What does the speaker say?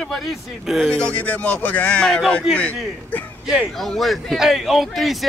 For this shit, man. Let me go get that motherfucking iron. Man, go get it then. Yeah. On what? Hey, on 3.